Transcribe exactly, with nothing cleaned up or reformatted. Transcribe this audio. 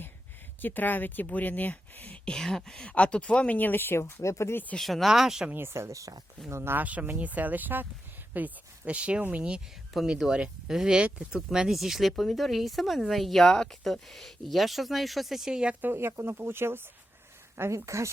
Ті трави, ті буряни. І- А тут во мені лишив. Ви подивіться, що нащо мені це лишати. Ну, нащо мені це лишати? Подивіться, лишив мені помідори. Ви видите, тут в мене зійшли помідори, я і сама не знаю, як то. Я що знаю, що це, як то, як воно вийшло. А він каже,